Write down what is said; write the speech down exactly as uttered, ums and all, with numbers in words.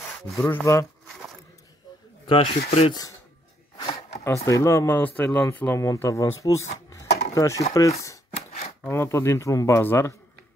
Drujba. Ca și preț, asta e lama, asta e lanțul, l-am montat, v-am spus. Ca și preț, am luat-o dintr-un bazar.